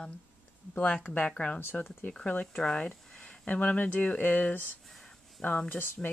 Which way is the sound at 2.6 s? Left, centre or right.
Centre.